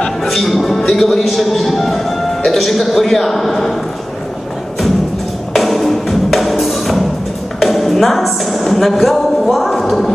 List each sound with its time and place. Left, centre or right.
0.2 s a man's voice: centre
5.5 s music: centre